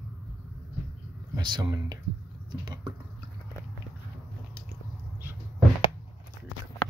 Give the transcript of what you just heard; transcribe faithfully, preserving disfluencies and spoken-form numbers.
I summoned the puppet.